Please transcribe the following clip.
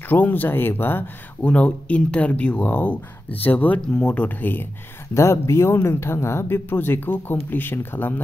स्ट्रं जायोबा उनाव इन्टारभिउआव जोबोद मदद होयो। दा बेयाव नोंथाङा बे प्रजेक्टखौ कमप्लिसन खालामनाय।